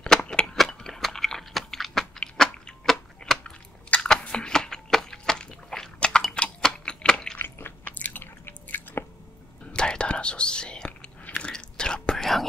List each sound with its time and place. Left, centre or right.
0.0 s crushing: centre
0.6 s a sound: centre
7.3 s chewing: left
9.7 s whispering: centre